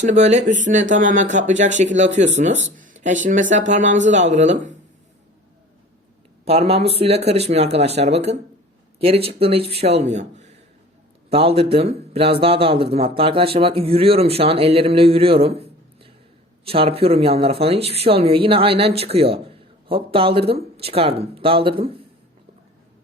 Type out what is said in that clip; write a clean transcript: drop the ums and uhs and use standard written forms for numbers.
Şimdi böyle üstüne tamamen kaplayacak şekilde atıyorsunuz. Şimdi mesela parmağımızı daldıralım. Parmağımız suyla karışmıyor arkadaşlar, bakın. Geri çıktığında hiçbir şey olmuyor. Daldırdım. Biraz daha daldırdım hatta. Arkadaşlar bak, yürüyorum şu an. Ellerimle yürüyorum. Çarpıyorum yanlara falan. Hiçbir şey olmuyor. Yine aynen çıkıyor. Hop daldırdım. Çıkardım. Daldırdım.